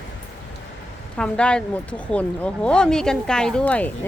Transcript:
ทำได้หมดทุกคน โอ้โห มีกรรไกรด้วย